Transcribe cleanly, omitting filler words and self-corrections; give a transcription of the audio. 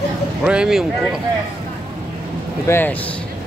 Premium the best.